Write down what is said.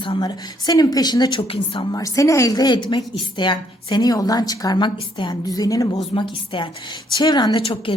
İnsanları. Senin peşinde çok insan var. Seni elde etmek isteyen, seni yoldan çıkarmak isteyen, düzenini bozmak isteyen, çevrende çok.